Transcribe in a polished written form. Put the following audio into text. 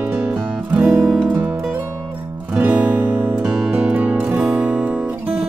(no speech)